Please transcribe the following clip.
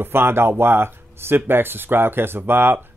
To find out why, sit back, subscribe, catch the vibe.